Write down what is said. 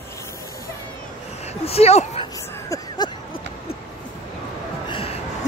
She opens.